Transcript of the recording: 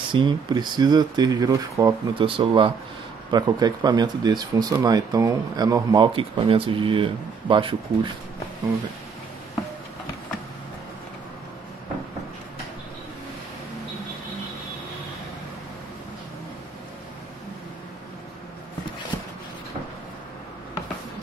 Sim, precisa ter giroscópio no teu celular para qualquer equipamento desse funcionar. Então é normal que equipamentos de baixo custo. Vamos ver.